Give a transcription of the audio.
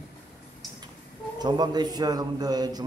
좋은 밤 되십시오, 여러분들.